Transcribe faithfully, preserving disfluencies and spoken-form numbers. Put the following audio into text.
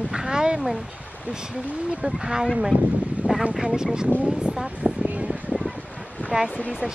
Palmen. Ich liebe Palmen. Daran kann ich mich nie satt sehen. Da ist dieser.